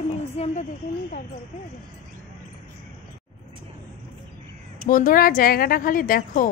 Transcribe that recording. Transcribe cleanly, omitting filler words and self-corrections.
মিউজিয়ামটা দেখে নিই তারপরে, ঠিক আছে? বন্ধুরা জায়গাটা খালি দেখো।